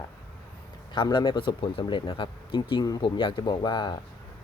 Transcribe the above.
ทำแล้วไม่ประสบผลสำเร็จนะครับ จริง ๆ ผมอยากจะบอกว่า